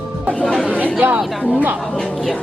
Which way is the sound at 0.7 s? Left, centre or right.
Left.